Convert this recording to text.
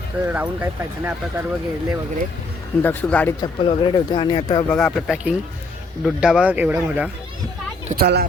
तर राहून काही फायदा नाही, आपला सर्व घेतले वगैरे. दक्षू गाडीत चप्पल वगैरे ठेवते. आणि आता बघा आपलं पॅकिंग, डुड्डा बघा एवढा मोठा. तर चला.